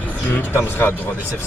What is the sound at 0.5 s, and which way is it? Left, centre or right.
Speech, left.